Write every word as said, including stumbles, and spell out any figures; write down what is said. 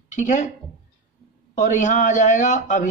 ठीक है, और यहाँ आ जाएगा अभि।